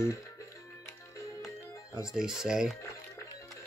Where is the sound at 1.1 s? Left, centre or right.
Left.